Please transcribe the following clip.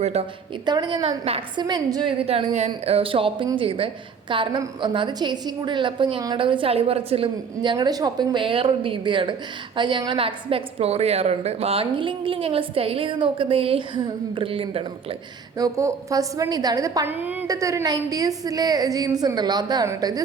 കേട്ടോ. ഇത്തവണ ഞാൻ മാക്സിമം എൻജോയ് ചെയ്തിട്ടാണ് ഞാൻ ഷോപ്പിംഗ് ചെയ്തത്. കാരണം ഒന്നാമത് ചേച്ചിയും കൂടി ഉള്ളപ്പോൾ ഞങ്ങളുടെ ഒരു ചളി പറച്ചിലും ഞങ്ങളുടെ ഷോപ്പിംഗ് വേറൊരു രീതിയാണ്. അത് ഞങ്ങൾ മാക്സിമം എക്സ്പ്ലോർ ചെയ്യാറുണ്ട്. വാങ്ങിയില്ലെങ്കിലും ഞങ്ങൾ സ്റ്റൈൽ ചെയ്ത് നോക്കുന്നതിൽ ബ്രില്യന്റാണ് മക്കളെ. നോക്കൂ, ഫസ്റ്റ് വൺ ഇതാണ്. ഇത് പണ്ടത്തെ ഒരു 90s jeans ഉണ്ടല്ലോ, അതാണ് കേട്ടോ. ഇത്.